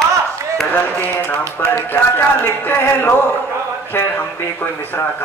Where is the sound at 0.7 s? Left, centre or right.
Left.